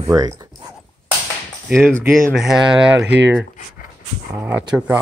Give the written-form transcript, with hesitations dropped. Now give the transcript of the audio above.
Break. It's getting hot out here. I took